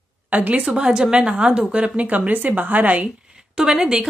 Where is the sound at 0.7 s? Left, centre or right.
Centre; by 3.1 s right.